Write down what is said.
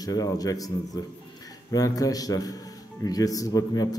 Alacaksınızdır. Ve arkadaşlar, ücretsiz bakım yaptırmak